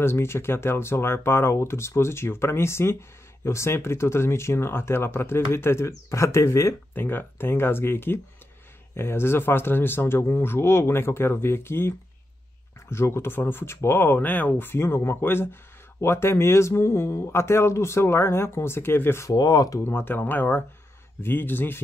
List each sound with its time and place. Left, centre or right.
0.0 s speech: left
6.9 s speech: left
12.9 s speech: left
19.2 s speech: left
19.8 s speech: left